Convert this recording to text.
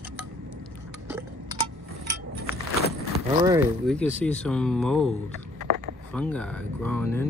All right, we can see some mold, fungi growing in.